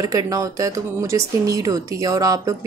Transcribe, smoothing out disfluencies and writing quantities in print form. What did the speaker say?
करना होता है तो मुझे इसकी नीड होती है। और आप लोग।